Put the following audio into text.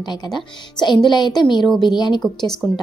ఉంటాయి కదా, సో ఎందులో అయితే మీరు బిర్యానీ కుక్ చేసుకుంటారు.